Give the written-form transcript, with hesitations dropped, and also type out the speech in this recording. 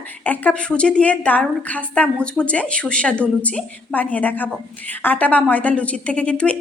এক কাপ সুজি দিয়ে দারুণ খাস্তা মুচমুচে সুস্বাদু লুচি বানিয়ে দেখাবো। আটা বা ময়দার লুচির থেকে কিন্তু